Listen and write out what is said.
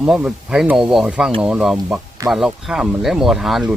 ว่าไผหนอบอกให้ฟังหนอว่าบักบ้านเราข้ามมันแล้วหมอทหารรุ่น